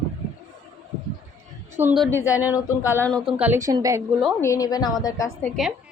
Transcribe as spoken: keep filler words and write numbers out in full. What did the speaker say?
সুন্দর ডিজাইনের নতুন কালার, নতুন কালেকশন ব্যাগগুলো নিয়ে নেবেন আমাদের কাছ থেকে।